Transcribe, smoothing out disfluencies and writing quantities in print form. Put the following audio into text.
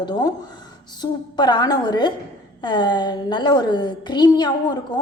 போதும். சூப்பரான ஒரு நல்ல ஒரு க்ரீமியாகவும் இருக்கும்.